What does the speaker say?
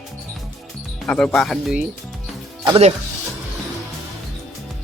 આપણે પહાડ જોઈએ. આપણે દેખ.